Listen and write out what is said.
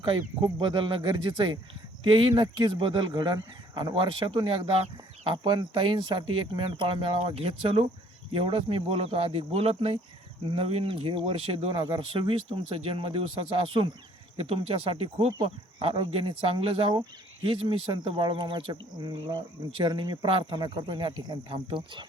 काही खूप बदलणं गरजेचं आहे, तेही नक्कीच बदल घडन. आणि वर्षातून एकदा आपण ताईंसाठी एक मेंढपाळ मेळावा घेत चालू, एवढंच मी बोलतो, अधिक बोलत नाही. नवीन हे वर्ष 2026 तुमचं जन्मदिवसाचं असून हे तुमच्यासाठी खूप आरोग्याने चांगलं जावं, हीच मी संत बाळूमामाच्या चरणी मी प्रार्थना करतो आणि या ठिकाणी थांबतो.